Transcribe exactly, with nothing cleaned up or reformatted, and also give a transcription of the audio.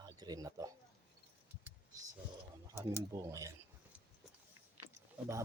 Green na to. So maraming bunga yan. Mababa.